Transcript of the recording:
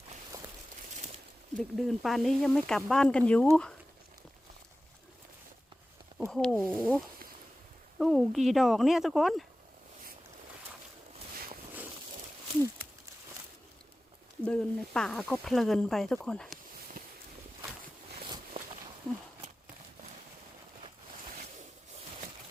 ดึกดื่นป่านนี้ยังไม่กลับบ้านกันอยู่ โอ้โห โอ้โหกี่ดอกเนี่ยทุกคน เดินในป่าก็เพลินไปทุกคน